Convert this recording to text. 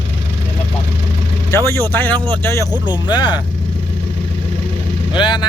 เจ้าไปอยู่ใต้ท้องรถเจ้าอย่าขุดหลุมเด้อ เวลาน้